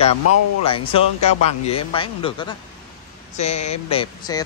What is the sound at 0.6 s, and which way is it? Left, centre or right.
Speech, centre.